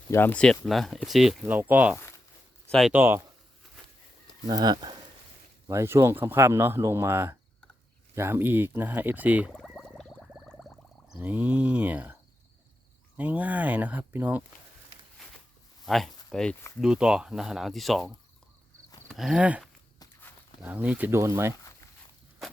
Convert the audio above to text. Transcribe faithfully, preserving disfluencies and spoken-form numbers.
ยามเสร็จนะ FC เราก็ ใส่ต่อ นะฮะ ไว้ช่วงค่ำๆเนาะลงมา ยามอีกนะฮะ FC นี่ ง่ายๆนะครับพี่น้อง ไปไปดูต่อนะฮะหลังที่สอง อ่า หลังนี้จะโดนไหม